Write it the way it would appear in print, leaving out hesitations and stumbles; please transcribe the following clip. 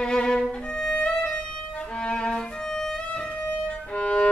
(no speech)